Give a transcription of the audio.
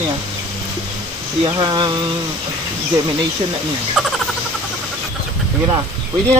Niya. Iyahang germination na niya. Sige na. Pwede na.